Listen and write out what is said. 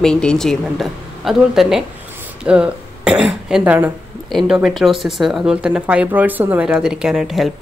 Maintain ചെയ്യുന്നുണ്ട്. അതുപോലെ തന്നെ എന്താണ് എൻഡോമെട്രിയോസിസ്, അതുപോലെ തന്നെ ഫൈബ്രോയിഡ്സ് ഒന്നും വരാതിരിക്കാനായിട്ട് ഹെൽപ്പ്.